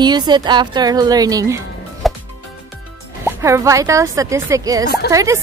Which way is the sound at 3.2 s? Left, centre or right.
Centre.